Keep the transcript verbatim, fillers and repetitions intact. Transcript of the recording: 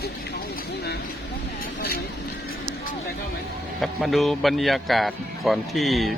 ครับมาดูบรรยากาศก่อนที่